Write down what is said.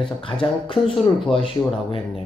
그래서 가장 큰 수를 구하시오라고 했네요.